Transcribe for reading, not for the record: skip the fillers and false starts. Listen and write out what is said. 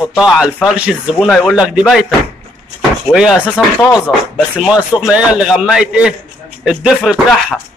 تحطها على الفرش الزبون هيقول لك دي بايته، وهي أساسا طازة، بس المية السخنة هي اللي غمقت إيه الضفر بتاعها.